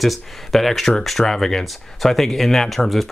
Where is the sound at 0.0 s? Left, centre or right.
Centre.